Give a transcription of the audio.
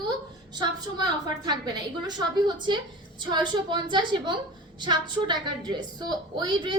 সব সময় অফার থাকবে না। এগুলো সবই হচ্ছে 650 এবং 700 টাকার ড্রেস। সো ওই ড্রেস।